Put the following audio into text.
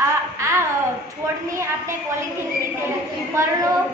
આ છોડની આપણે પોલિથીનથી પર્ણો.